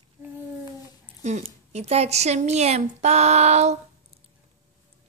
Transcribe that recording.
嗯，你在吃面包。